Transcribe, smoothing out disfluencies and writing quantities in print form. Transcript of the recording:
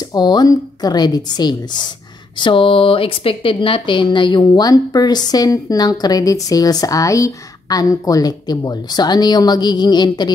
On credit sales. So, expected natin na yung 1% ng credit sales ay uncollectible. So, ano yung magiging entry?